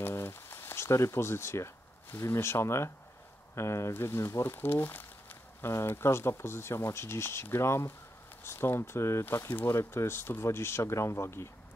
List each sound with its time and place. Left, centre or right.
0.0 s speech: left